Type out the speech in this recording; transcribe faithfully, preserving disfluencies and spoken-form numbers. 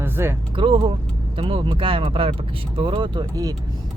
З кругу, тому вмикаємо правий показчик повороту і.